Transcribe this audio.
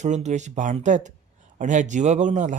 सोडून तुझ्याशी भांडतायत. आणि ह्या जीवा बघ ना.